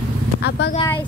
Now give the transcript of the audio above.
അപ്പൊ ഗായ്സ്.